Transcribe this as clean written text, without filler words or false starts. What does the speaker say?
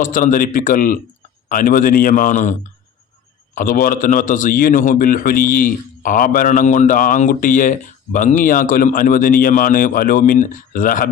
വസ്ത്രം ധരിപ്പിക്കൽ അനുവദനീയമാണ്. അതുപോലെ തന്നെ തസ്യീനുഹു ബിൽ ഹുലിയി, ആഭരണം കൊണ്ട് ആൺകുട്ടിയെ ഭംഗിയാക്കലും അനുവദനീയമാണ്. വലോമിൻ.